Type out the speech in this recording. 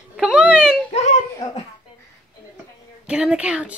Come on. Go ahead. Oh. Get on the couch.